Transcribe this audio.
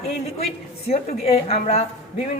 এই liquid CO2 আমরা বিভিন্ন।